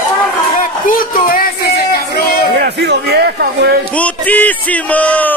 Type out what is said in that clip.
¡Qué puto es ese cabrón! Hubiera sido vieja, güey. ¡Putísimo!